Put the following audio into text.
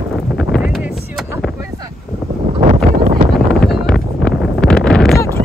全然塩、あ、ごめんなさい。あ、すいません、ありがとうございます。じゃあ。